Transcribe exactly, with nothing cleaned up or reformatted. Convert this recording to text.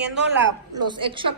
La, los extra.